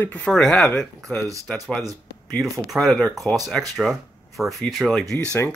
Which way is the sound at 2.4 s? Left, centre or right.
Centre.